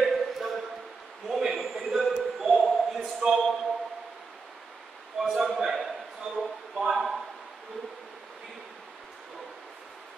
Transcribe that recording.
The moment when the walk will stop for some time. So 1, 2, 3, 4.